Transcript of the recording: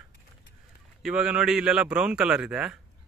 ಇವಾಗ ನೋಡಿ, ಇಲ್ಲೆಲ್ಲ ಬ್ರೌನ್ ಕಲರ್ ಇದೆ.